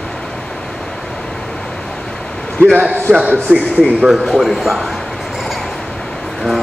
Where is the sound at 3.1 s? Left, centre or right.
Centre.